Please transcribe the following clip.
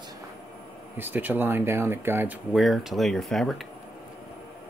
You stitch a line down that guides where to lay your fabric.